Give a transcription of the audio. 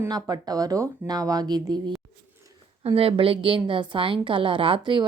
ಪಟ್ಟವರು ನಾವಾಗಿದ್ದೀವಿ. ಅಂದರೆ ಬೆಳಗ್ಗೆಯಿಂದ ಸಾಯಂಕಾಲ ರಾತ್ರಿ.